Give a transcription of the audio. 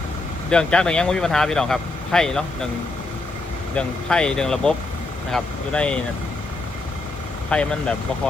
เรื่องจักรเรื่องหยังบ่มีปัญหาพี่น้องครับไพ่เนาะเรื่องไพ่เรื่องระบบนะครับ อยู่ใน ไพ่มันแบบบ่ค่อย